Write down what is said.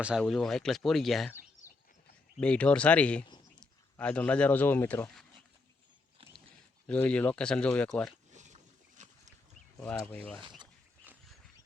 સારું જો એકલા જ પોરી ગયા હે. બે ઢોર સારી છે. આજનો નજારો જોવો મિત્રો, જોઈ લ્યો, લોકેશન જોવો એકવાર. વાહ ભાઈ વાહ.